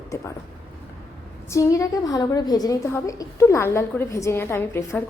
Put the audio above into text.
করতে পারো। চিংড়িটাকে ভালো করে ভেজে নিতে হবে, একটু লাল লাল করে ভেজে নেওয়াটা আমি প্রেফার।